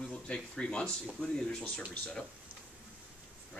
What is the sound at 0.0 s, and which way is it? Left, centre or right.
Speech, left.